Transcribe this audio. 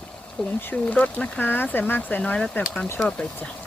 ผงชูรสนะคะ ใส่มากใส่น้อยแล้วแต่ความชอบเลยจ้ะ